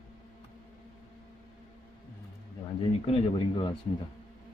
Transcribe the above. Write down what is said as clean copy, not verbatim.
완전히 끊어져 버린 것 같습니다.